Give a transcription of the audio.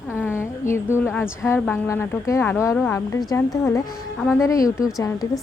ঈদুল আজহার বাংলা নাটকের আরও আরও আপডেট জানতে হলে আমাদের এই ইউটিউব চ্যানেলটিতে।